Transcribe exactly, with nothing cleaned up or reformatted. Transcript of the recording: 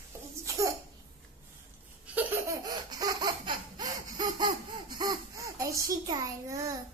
She got.